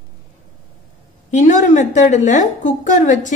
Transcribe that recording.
இன்னொரு மெத்தடில் குக்கர் வச்சு